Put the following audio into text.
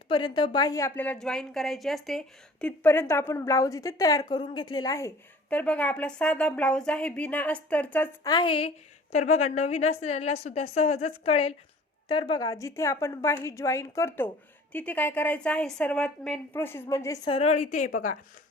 पर्यंत बाही आपल्याला जॉईन करायची असते तिथपर्यंत आपण ब्लाऊज इथे तयार करून घेतलेला आहे. तर बघा, आपला साधा ब्लाऊज आहे, बिना अस्तरचाच आहे. तर बघा, नवीन असणाऱ्याला सुद्धा सहजच कळेल. तर बघा, जिथे आपण बाही जॉईन करतो तिथे काय करायचं आहे, सर्वात मेन प्रोसेस म्हणजे सरळ इथे बघा.